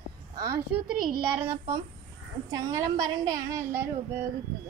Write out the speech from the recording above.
ആശുപത്രി ഇല്ലായിരുന്നപ്പം ചങ്ങലം പരണ്ടയാണ് എല്ലാവരും ഉപയോഗിച്ചത്.